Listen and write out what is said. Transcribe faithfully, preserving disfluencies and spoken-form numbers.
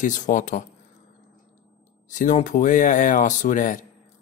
Foto. Sinon pouvez assurer.